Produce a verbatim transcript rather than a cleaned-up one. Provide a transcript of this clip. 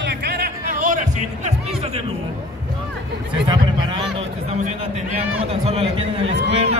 La cara, ahora sí, las pistas de Blue. Se está preparando, estamos viendo a Tenian cómo tan solo la tienen en las cuerdas.